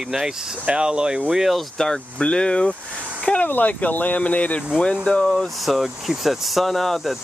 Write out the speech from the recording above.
Nice alloy wheels, dark blue, kind of like a laminated windows, so it keeps that sun out, that